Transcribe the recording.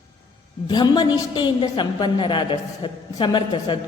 ಬ್ರಹ್ಮನಿಷ್ಠೆಯಿಂದ ಸಂಪನ್ನರಾದ ಸಮರ್ಥ.